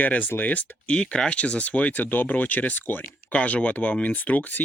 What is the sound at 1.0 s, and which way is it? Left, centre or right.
Speech, centre.